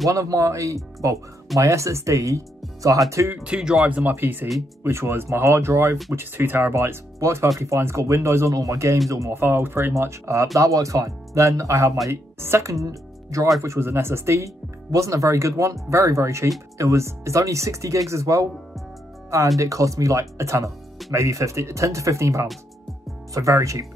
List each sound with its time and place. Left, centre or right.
0.1 s speech: right
3.4 s speech: centre; by 23.9 s right